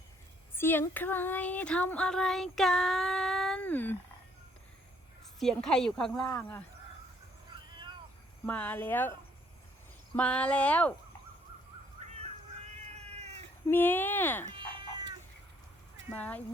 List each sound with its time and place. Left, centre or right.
0.5 s child singing: centre
5.4 s a woman's voice: centre
7.5 s cat: centre
8.4 s a woman's voice: centre
10.2 s a woman's voice: centre
13.0 s cat: centre
13.7 s speech: centre
14.4 s dog: centre
16.1 s a woman's voice: centre